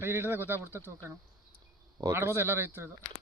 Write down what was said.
ಕೈ ಹಿಡಿದ್ರೆ ಗೊತ್ತಾಗ್ಬಿಡುತ್ತೆ ತೂಕನು. ಮಾಡ್ಬೋದು ಎಲ್ಲ ರೈತರು ಇದು.